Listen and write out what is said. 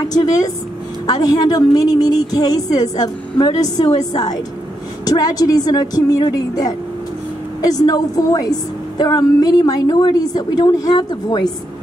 Activist, I've handled many, many cases of murder, suicide, tragedies in our community that is no voice. There are many minorities that we don't have the voice.